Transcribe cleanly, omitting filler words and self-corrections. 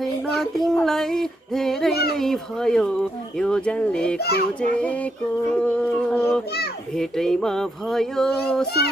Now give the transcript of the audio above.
छैन तिमीलाई धेरै नै भयो यो ज्यानले खोजेको, भेटैमा भयो।